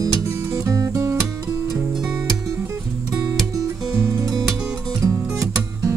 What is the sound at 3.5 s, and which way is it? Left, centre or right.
Music, right.